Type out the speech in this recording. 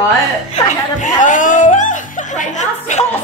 I had a rhinoceros.